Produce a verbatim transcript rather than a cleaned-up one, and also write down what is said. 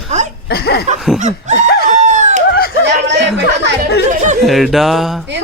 എടാ.